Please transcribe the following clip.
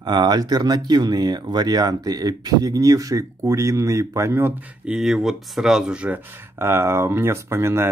Альтернативные варианты: перегнивший куриный помет. И вот сразу же мне вспоминается.